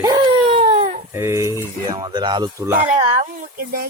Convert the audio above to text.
এই যে আমাদের আলু তোলা। আম্মুকে।